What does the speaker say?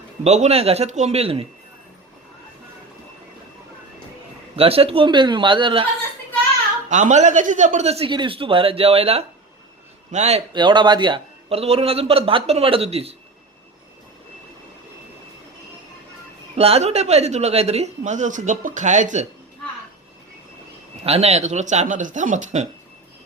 बघू नाही, घशात कोंबेल मी, घशात कोंबेल मी माझा. आम्हाला कशी जबरदस्ती केलीस तू भर जेवायला? नाही, एवढा भात घ्या, परत वरून अजून परत भात पण वाढत होतीस. लाज वाटाय पाहिजे तुला काहीतरी. माझं असं गप्प खायचं. हा नाही, आता थोडं चारणारच, थांब आता.